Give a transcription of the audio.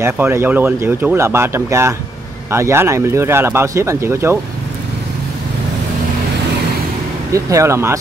Dạ, phôi này giao lưu anh chị cô chú là 300k. Giá này mình đưa ra là bao ship anh chị cô chú. Tiếp theo là mã.